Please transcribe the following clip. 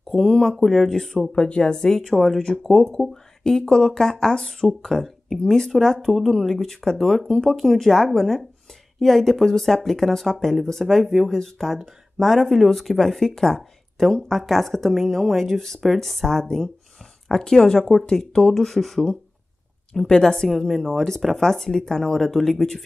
Com uma colher de sopa de azeite ou óleo de coco e colocar açúcar. E misturar tudo no liquidificador com um pouquinho de água, né? E aí depois você aplica na sua pele, você vai ver o resultado maravilhoso que vai ficar. Então, a casca também não é desperdiçada, hein? Aqui, ó, já cortei todo o chuchu em pedacinhos menores para facilitar na hora do liquidificador.